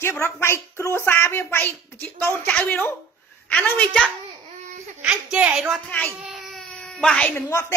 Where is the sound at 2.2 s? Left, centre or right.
Left.